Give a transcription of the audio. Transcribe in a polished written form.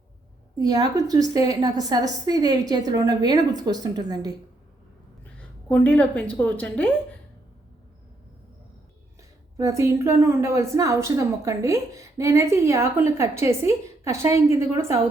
ఈ ఆకు చూస్తే నాకు సరస్వతీదేవి చేతిలో ఉన్న వీణ గుర్తుకొస్తుంటుందండి. కుండీలో పెంచుకోవచ్చండి. ప్రతి ఇంట్లోనూ ఉండవలసిన ఔషధ మొక్క అండి. నేనైతే ఈ ఆకుల్ని కట్ చేసి కషాయం కింద కూడా తాగుతాను.